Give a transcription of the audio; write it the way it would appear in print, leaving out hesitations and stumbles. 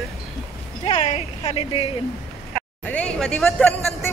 Jai, Holiday Inn. Ay, madiwatan nanti.